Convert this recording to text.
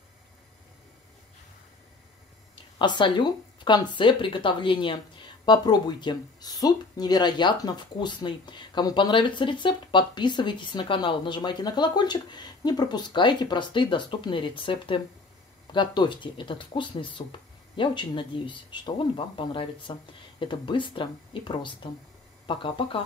А солю в конце приготовления. Попробуйте. Суп невероятно вкусный. Кому понравится рецепт, подписывайтесь на канал, нажимайте на колокольчик, не пропускайте простые доступные рецепты. Готовьте этот вкусный суп. Я очень надеюсь, что он вам понравится. Это быстро и просто. Пока-пока.